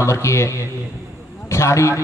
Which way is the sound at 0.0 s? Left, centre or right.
Left.